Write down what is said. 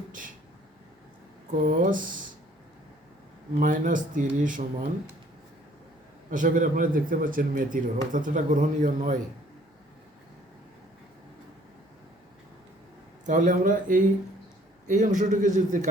cos -3 সমান, আশা করি আপনারা দেখতে পাচ্ছেন ম্যাথ এরর, অর্থাৎ এটা গ্রহণীয় নয়। তাহলে আমরা এই অংশটুকু যদি